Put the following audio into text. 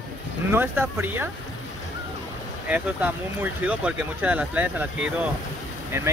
No está fría. Eso está muy muy chido porque muchas de las playas a las que he ido en México